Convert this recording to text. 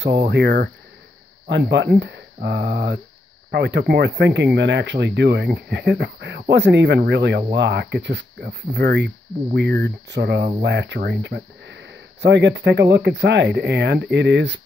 Here unbuttoned. Probably took more thinking than actually doing. It wasn't even really a lock. It's just a very weird sort of latch arrangement. So I get to take a look inside, and it is